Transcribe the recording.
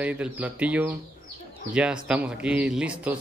Ahí del platillo, ya estamos aquí listos.